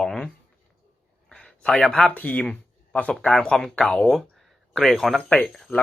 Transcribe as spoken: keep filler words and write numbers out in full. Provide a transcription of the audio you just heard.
ศักยภาพทีม ประสบการณ์ความเก๋า เกรดของนักเตะแล้ว